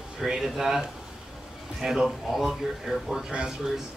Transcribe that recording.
Created that, handled all of your airport transfers.